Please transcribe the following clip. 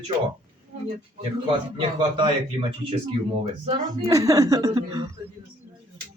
Чого? Не хватає кліматичні умови. Зародило, зародило, тоді.